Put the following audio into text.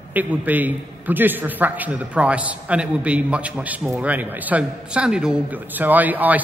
It would be produced for a fraction of the price, and it would be much, much smaller anyway. So it sounded all good. So I